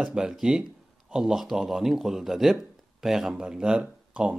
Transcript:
Balki Alloh taoloning qo'lida deb payg'ambarlar qavm.